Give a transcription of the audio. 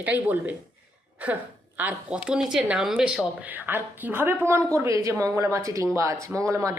এটাই বলবে। আর কত নিচে নামবে সব, আর কিভাবে প্রমাণ করবে যে মঙ্গলামা চিটিংবাজ, মঙ্গলামা।